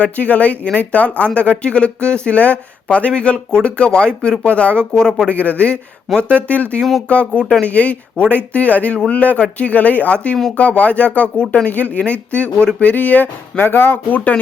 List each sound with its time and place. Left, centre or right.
0.0 s speech: left
4.9 s speech: centre
5.3 s speech: left
6.1 s speech: centre
6.5 s speech: left
11.7 s speech: left